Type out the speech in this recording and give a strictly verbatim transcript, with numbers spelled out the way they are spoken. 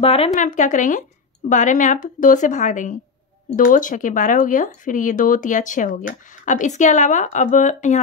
बारह में आप क्या करेंगे, बारह में आप दो से भाग देंगे, दो छः के बारह हो गया, फिर ये दो तिया छः हो गया। अब इसके अलावा अब यहाँ।